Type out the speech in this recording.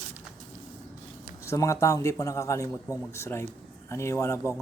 Sa mga taong di po nakakalimot pong mag-subscribe, naniniwala po ako.